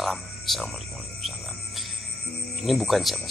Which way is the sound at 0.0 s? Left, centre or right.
Centre.